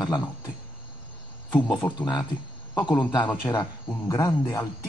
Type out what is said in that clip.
La notte. Fummo fortunati. Poco lontano c'era un grande altissimo.